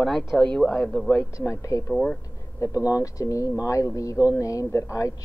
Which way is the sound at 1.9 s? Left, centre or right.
Centre.